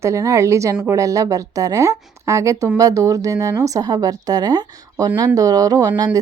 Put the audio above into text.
ಹಳ್ಳಿ ಜನಗಳೆಲ್ಲ ಬರ್ತಾರೆ. ಹಾಗೆ ತುಂಬ ದೂರದಿಂದನೂ ಸಹ ಬರ್ತಾರೆ. ಒಂದೊಂದು ಊರವರು ಒಂದೊಂದು.